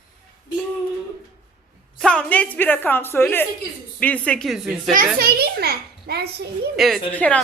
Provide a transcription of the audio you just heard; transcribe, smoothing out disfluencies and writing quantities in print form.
Tamam, net bir rakam söyle. 1800. 1800 dedi. Ben söyleyeyim mi? Ben söyleyeyim mi? Evet, Kerem.